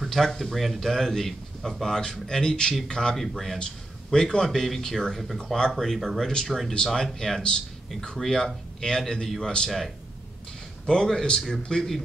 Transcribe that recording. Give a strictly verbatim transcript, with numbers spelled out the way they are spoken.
Protect the brand identity of Bogs from any cheap copy brands, Wacoal and Baby Care have been cooperating by registering design patents in Korea and in the U S A. Boga is a completely